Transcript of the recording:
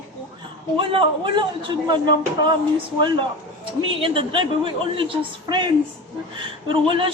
Wala, wala jud man ang promise, wala. Me and the driver, we only just friends. Pero wala.